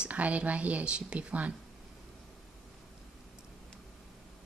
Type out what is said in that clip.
Hide it right here, it should be fine.